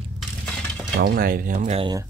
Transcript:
Mẫu này thì không gài nha.